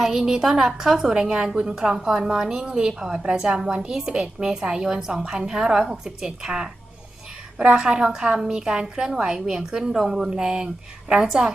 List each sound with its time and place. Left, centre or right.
0.0 s a woman's voice: centre